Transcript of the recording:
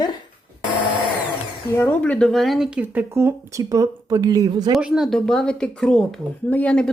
Я роблю до вареників таку, типу, подліву. Можна додати кропу. Ну, я не буду.